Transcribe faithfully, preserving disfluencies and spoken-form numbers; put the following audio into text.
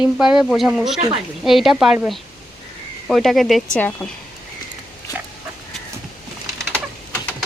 ডিম পারবে বোঝা মুশকিল। এইটা পারবে, ওইটাকে দেখছে এখন।